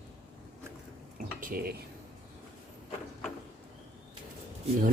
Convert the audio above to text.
โอเค เดี๋ยว